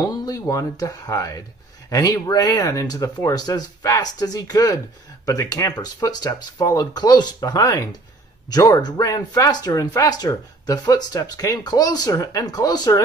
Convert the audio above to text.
Only wanted to hide, and he ran into the forest as fast as he could, but the camper's footsteps followed close behind. George ran faster and faster. The footsteps came closer and closer.